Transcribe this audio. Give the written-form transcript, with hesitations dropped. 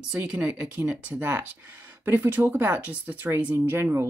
So you can akin it to that. But if we talk about just the threes in general,